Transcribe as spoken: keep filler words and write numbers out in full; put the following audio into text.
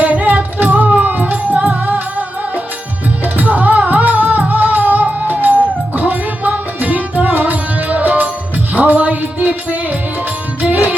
রে তোতা ঘর বান্ধিতা হাওয়াই দ্বীপে।